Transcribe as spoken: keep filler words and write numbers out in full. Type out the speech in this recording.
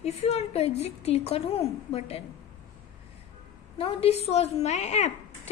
If you want to exit, click on home button. Now this was my app.